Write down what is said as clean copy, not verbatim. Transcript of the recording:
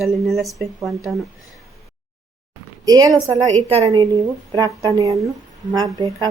ನೆಲೆಸಬೇಕು ಅಂತಾನು. 7 ಸಲ ಈ ಥರನೇ ನೀವು ಪ್ರಾರ್ಥನೆಯನ್ನು ಮಾಡಬೇಕಾ.